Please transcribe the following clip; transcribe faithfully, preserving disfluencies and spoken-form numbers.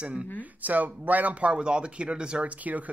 And Mm-hmm. so right on par with all the keto desserts, keto cookies.